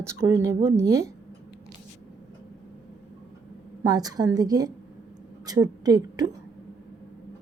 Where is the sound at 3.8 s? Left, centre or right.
Centre.